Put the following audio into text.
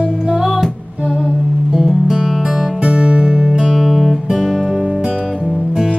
No, no.